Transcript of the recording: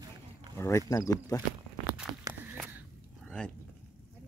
Alright na, good pa. Alright.